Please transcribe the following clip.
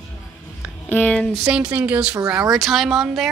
And same thing goes for our time on there.